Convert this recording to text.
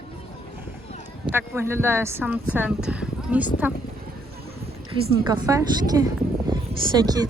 Так виглядає сам центр міста. Різні кафешки, всякі.